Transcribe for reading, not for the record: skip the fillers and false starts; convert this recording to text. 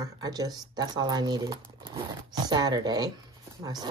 That's all I needed Saturday.